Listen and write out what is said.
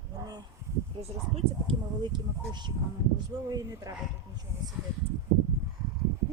Вони розростуться такими великими кущиками, можливо, і не треба тут нічого садити.